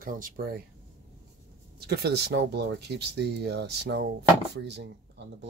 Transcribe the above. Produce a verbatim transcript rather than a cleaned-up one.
Silicone spray. It's good for the snow blower. It keeps the uh, snow from freezing on the blower.